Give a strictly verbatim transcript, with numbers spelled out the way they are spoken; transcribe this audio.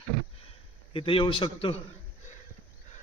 इथे येऊ शकतो.